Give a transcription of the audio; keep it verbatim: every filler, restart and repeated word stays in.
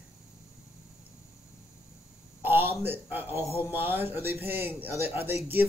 Um, a, a homage? Are they paying? Are they are they giving?